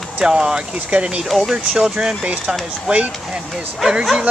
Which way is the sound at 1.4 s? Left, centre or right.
Centre.